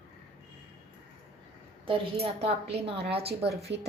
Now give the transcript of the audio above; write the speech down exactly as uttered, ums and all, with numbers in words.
तर ही आता आपली नारळाची बर्फी.